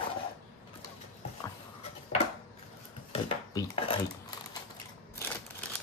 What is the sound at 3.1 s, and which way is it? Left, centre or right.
Dishes, centre.